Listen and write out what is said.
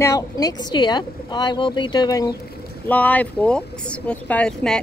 Now, next year I will be doing live walks with both Matt